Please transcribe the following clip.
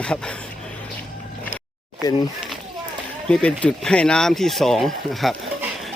ครับ นี่เป็นจุดให้น้ำที่สองนะครับ